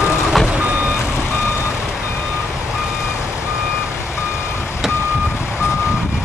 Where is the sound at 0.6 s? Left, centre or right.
Right.